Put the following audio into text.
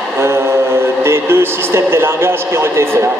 Des deux systèmes de langage qui ont été faits.